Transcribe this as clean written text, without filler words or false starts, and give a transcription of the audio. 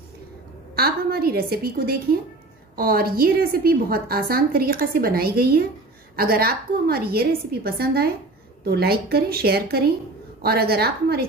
आप हमारी रेसिपी को देखें और ये रेसिपी बहुत आसान तरीक़े से बनाई गई है। अगर आपको हमारी ये रेसिपी पसंद आए तो लाइक करें, शेयर करें और अगर आप हमारे